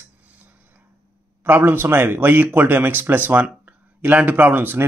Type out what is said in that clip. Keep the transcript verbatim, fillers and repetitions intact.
Problems ఉన్నాయి అవి, y equal to mx plus one, ఇలాంటి ప్రాబ్లమ్స్. నేను.